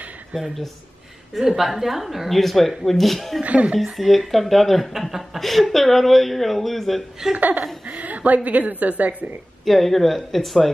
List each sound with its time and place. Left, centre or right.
1.3 s speech: centre
3.4 s a woman's voice: right
3.9 s speech: centre
7.3 s laughter: right
7.8 s a sound: right
8.5 s a woman's voice: right
9.7 s speech: centre